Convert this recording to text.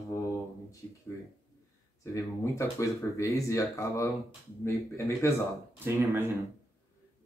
Vou mentir que você vê muita coisa por vez e acaba meio pesado. Sim, imagino.